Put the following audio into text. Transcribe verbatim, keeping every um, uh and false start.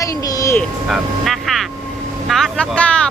ยังดี ครับ นะคะเนาะแล้วก็